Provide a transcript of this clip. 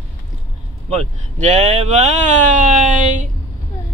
બોલ જય ભાઈ.